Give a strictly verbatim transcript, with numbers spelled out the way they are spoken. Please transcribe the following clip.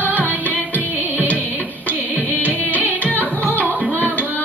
നമോ.